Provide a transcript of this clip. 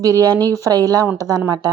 బిర్యానీ ఫ్రైలా ఉంటుంది అనమాట.